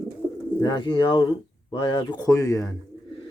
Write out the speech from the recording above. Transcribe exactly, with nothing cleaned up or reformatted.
Lakin yavru bayağı bir koyu yani.